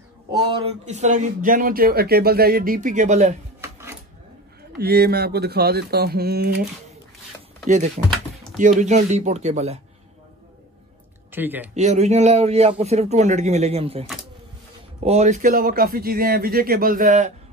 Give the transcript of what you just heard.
और इस तरह की जेन्युइन केबल है, ये डीपी केबल है, ये मैं आपको दिखा देता हूँ। ये देखें, ये original D port cable है। ठीक है, ये ओरिजिनल है और ये आपको सिर्फ 200 की मिलेगी हमसे। और इसके अलावा काफ़ी चीज़ें हैं, विजय केबल्स है।